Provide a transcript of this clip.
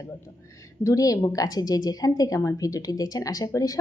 স্বাগত। দূরে এবং কাছে যে যেখান থেকে আমার ভিডিওটি দেখছেন, আশা করি।